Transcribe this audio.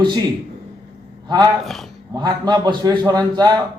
जोशी हा महात्मा बसवेश्वरांचा.